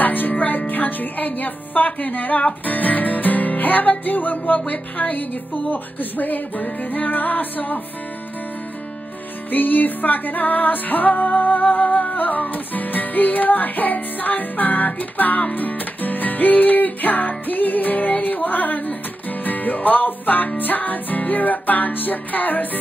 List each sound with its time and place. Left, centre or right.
0.0 s speech: left
2.6 s music: left
9.5 s music: left